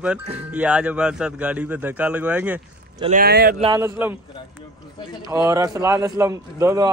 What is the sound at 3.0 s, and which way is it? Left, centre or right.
Speech, right.